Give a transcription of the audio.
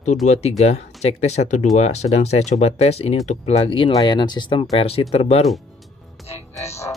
2 3, cek tes 1 2, sedang saya coba tes ini untuk plugin layanan sistem versi terbaru.